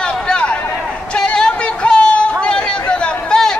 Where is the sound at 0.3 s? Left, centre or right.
Centre.